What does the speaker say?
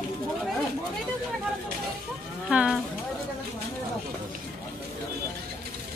हाँ।